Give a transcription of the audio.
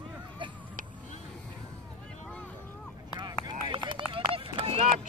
Stop.